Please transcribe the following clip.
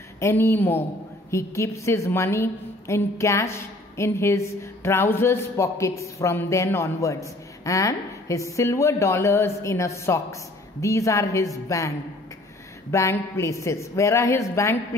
anymore. He keeps his money in cash in his trousers pockets from then onwards, and his silver dollars in a socks. These are his bank places. Where are his bank